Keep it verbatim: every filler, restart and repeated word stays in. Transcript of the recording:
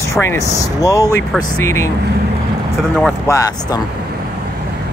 Train is slowly proceeding to the northwest. Um,